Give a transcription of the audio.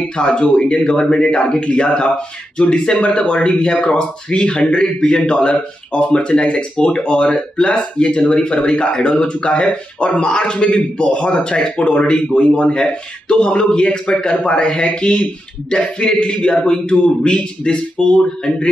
था जो Indian government ने टारगेट लिया था, जो दिसंबर तक already we have cross $300 billion of merchandise export, और प्लस ये जनवरी फरवरी का एड ऑन हो चुका है और मार्च में भी बहुत अच्छा export already going on है। तो हम लोग ये एक्सपेक्ट कर पा रहे हैं कि definitely we are going to reach this 400